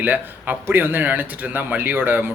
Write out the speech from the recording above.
அப்படி வந்து நினச்சிட்டு இருந்தா மல்லியோட.